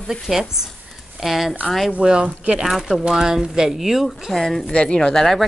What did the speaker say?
The kits, and I will get out the one that you can, that you know, that I